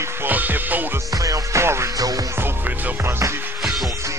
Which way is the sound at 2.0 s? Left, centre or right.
Right.